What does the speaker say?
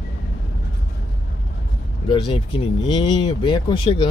Lugarzinho pequenininho, bem aconchegante.